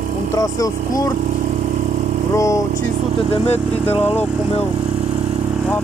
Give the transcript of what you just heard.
Un traseu scurt, vreo 500 de metri de la locul meu. Am